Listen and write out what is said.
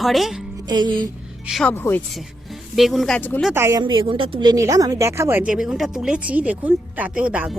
ঘরে এই সব হয়েছে বেগুন গাছগুলো, তাই আমি বেগুনটা তুলে নিলাম। আমি দেখাবো যে বেগুনটা তুলেছি, দেখুন তাতেও দাগ।